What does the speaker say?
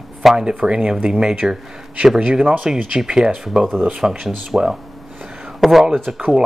find it for any of the major shippers. You can also use GPS for both of those functions as well. Overall, it's a cool